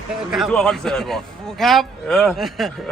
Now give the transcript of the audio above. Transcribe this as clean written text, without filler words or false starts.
มีทัวร์คอนเสิร์ตบ่ ครับ เออ